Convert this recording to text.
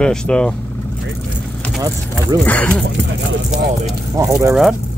Fish though. That's a really nice one. Good quality. Want to hold that rod?